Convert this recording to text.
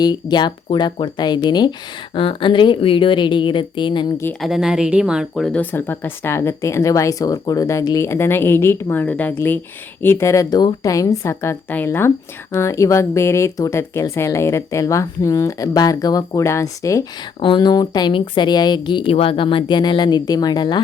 Gap ಕೂಡ ಕೊಡ್ತಾ ಇದ್ದೀನಿ. ಅಂದರೆ ವಿಡಿಯೋ ರೆಡಿ ಇರುತ್ತೆ ನನಗೆ, ಅದನ್ನು ರೆಡಿ ಮಾಡ್ಕೊಳ್ಳೋದು ಸ್ವಲ್ಪ ಕಷ್ಟ ಆಗುತ್ತೆ. ಅಂದರೆ ವಾಯ್ಸ್ ಓವರ್ ಕೊಡೋದಾಗಲಿ, ಅದನ್ನು ಎಡಿಟ್ ಮಾಡೋದಾಗಲಿ, ಈ ಥರದ್ದು ಟೈಮ್ ಸಾಕಾಗ್ತಾ ಇಲ್ಲ. ಇವಾಗ ಬೇರೆ ತೋಟದ ಕೆಲಸ ಎಲ್ಲ ಇರುತ್ತೆ ಅಲ್ವಾ. ಭಾರ್ಗವ ಕೂಡ ಅಷ್ಟೇ, ಅವನು ಟೈಮಿಂಗ್ ಸರಿಯಾಗಿ ಇವಾಗ ಮಧ್ಯಾಹ್ನ ಎಲ್ಲ ನಿದ್ದೆ ಮಾಡಲ್ಲ.